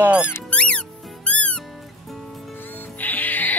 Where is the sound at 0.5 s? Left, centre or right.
Centre.